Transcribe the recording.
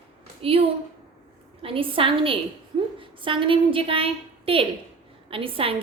You. आणि सांगणे, हं? सांगणे म्हणजे काय? टेल. आणि.